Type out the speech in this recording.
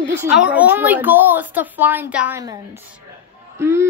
This is Our only goal is to find diamonds.